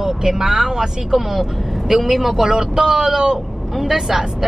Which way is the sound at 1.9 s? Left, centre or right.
Centre.